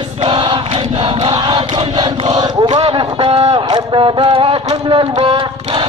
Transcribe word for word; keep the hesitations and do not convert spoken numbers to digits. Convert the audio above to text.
سباح حنا معاكم للموت، وما نسبح حنا معاكم للموت. ما.